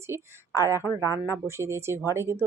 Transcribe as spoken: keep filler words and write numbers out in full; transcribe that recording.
আর এখন রান্না বসিয়ে দিয়েছি। ঘরে কিন্তু।